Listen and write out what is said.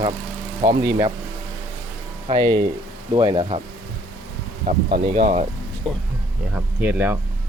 ครับ พร้อม remap ให้ด้วยนะครับ ครับตอนนี้ก็ นี่ครับ test แล้ว